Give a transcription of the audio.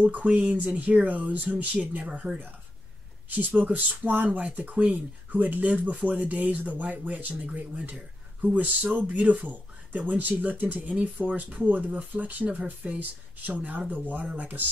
Queens and heroes whom she had never heard of. She spoke of Swanwhite the Queen, who had lived before the days of the White Witch and the Great Winter, who was so beautiful that when she looked into any forest pool, the reflection of her face shone out of the water like a